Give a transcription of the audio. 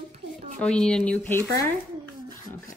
Oh, you need a new paper? Okay.